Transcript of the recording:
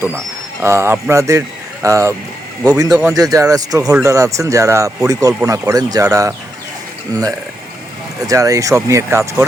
না। আপনাদের গোবিন্দগঞ্জে যারা স্টক হোল্ডার আছেন, যারা পরিকল্পনা করেন, যারা এইসব নিয়ে কাজ করেন।